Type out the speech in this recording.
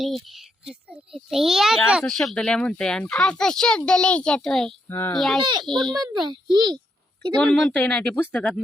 असं लिहायचं. हे असं. असं शब्द लय म्हणतंय आणखी. असं शब्द लिहायच्यात होय. हा. ही अशी. ही कोण म्हणतंय नाही ते पुस्तकात.